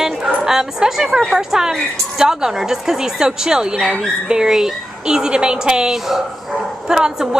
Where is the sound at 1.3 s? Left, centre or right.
Centre.